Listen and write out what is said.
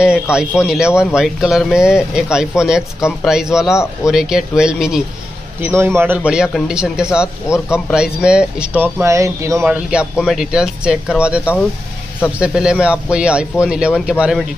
एक iPhone 11 white colour में है, एक आईफोन X कम प्राइस वाला और एक है 12 मिनी। तीनों ही मॉडल बढ़िया कंडीशन के साथ और कम प्राइस में स्टॉक में आए। इन तीनों मॉडल के आपको मैं डिटेल्स चेक करवा देता हूँ। सबसे पहले मैं आपको ये आईफोन 11 के बारे में।